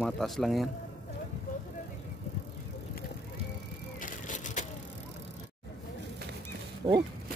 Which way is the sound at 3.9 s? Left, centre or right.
Left.